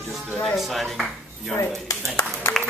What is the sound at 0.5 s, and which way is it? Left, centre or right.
Speech, centre.